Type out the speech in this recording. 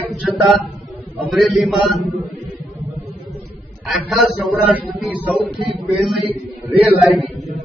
છતાં અમરેલીમાં આખા સૌરાષ્ટ્રની સૌથી પહેલી રેલ આવી.